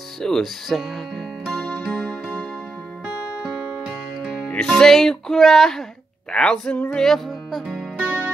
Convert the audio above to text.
Suicide. You say you cried a thousand rivers.